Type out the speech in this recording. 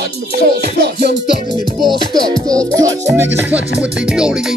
The cost plus. Young thuggin' and bossed up, off touch. Niggas clutching what they know they ain't.